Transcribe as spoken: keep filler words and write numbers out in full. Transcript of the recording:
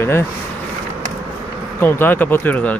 Böyle kontağı kapatıyoruz arkadaşlar.